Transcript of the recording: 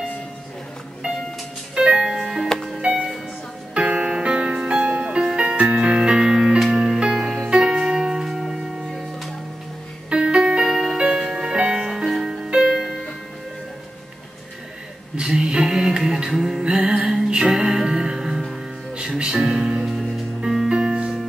这一刻突然觉得好熟悉。